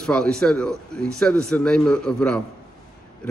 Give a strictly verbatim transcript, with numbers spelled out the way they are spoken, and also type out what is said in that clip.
He said, he said this in the name of Rav.